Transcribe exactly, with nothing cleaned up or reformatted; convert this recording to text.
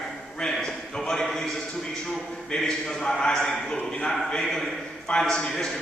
Rings. Nobody believes this to be true. Maybe it's because my eyes ain't blue. You're not, you ain't gonna find this in your history.